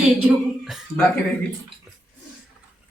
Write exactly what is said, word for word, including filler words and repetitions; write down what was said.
બાકી રહી ગઈ.